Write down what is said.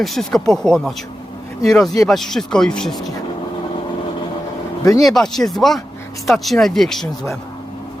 Wszystko pochłonąć i rozjebać wszystko i wszystkich. By nie bać się zła, stać się największym złem.